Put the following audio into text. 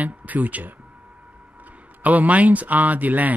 Future. Our minds are the land.